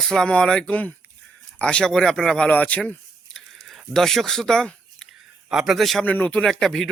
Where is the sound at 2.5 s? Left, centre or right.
Left.